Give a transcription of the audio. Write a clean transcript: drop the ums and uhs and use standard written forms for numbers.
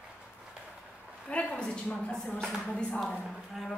Però è come se ci mancasse forse un po' di sale.